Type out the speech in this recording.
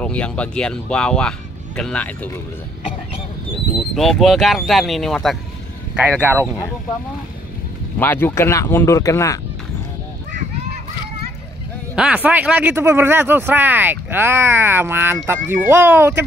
Yang bagian bawah kena itu pemirsa. Double gardan ini mata kail garongnya. Maju kena, mundur kena. Nah, strike lagi tuh pemirsa, tuh strike. Ah, mantap jiwa. Wow, cepat.